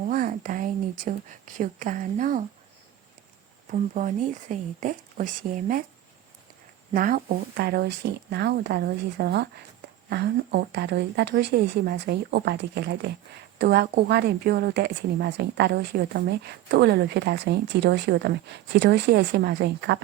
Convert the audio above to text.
は第二中休暇の文法について教えます。なお他動詞なお他動詞ဆိုတော့ noun အိုတာတိုတာတိုရှိရှိမှာဆိုရင် o particle လိုက်တယ်။သူကကိုကတင်ပြောလို့တဲ့အချိန်ဒီမှာဆိုရင်တာတိုရှိကိုသုံးမယ်။သူ့အလိုလိုဖြစ်တာဆိုရင်ဂျီတိုရှိကိုသုံးမယ်။ဂျီတိုရှိရဲ့ရှေ့မှာဆိုရင်က။